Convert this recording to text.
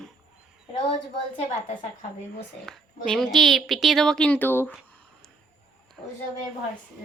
রোজ বলছে বাতাসা খাবে বসে বসে। নিমকি পিটিয়ে দেবো কিন্তু। ওসবের ভরসা।